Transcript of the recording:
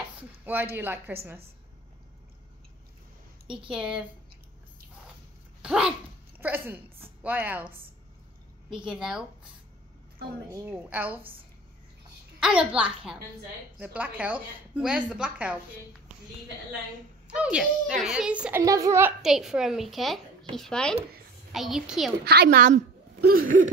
Why do you like Christmas? Because presents. Presents. Why else? Because elves. Oh, elves. And a black elf. Enzo, the black elf. Where's the black elf? Leave it alone. Oh yeah, there he is. This is another update for Enrique. He's fine. Are you cute? Hi, Mum.